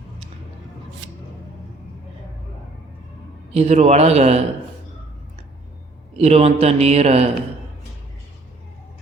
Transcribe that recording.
ಇದ್ರ ಒಳಗ ಇರುವಂತ ನೀರ.